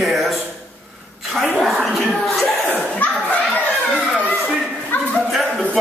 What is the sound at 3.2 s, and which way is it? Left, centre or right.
Speech, left.